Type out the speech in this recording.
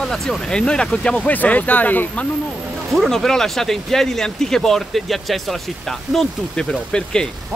All'azione. E noi raccontiamo questo nello spettacolo. Ma no, no. Furono però lasciate in piedi le antiche porte di accesso alla città. Non tutte però, perché?